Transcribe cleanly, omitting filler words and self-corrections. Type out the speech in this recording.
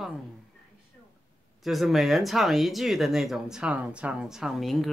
就是每人唱一句的那种，唱民歌。